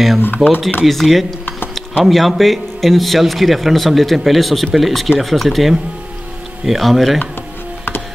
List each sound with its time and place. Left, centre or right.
0.2 s speech: left
0.8 s a man's voice: centre